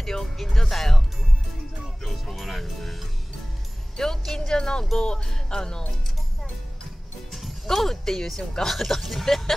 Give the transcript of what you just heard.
料金所だよ。料金所ってもしょうがないよね。料金所のゴーっていう瞬間は撮ってる。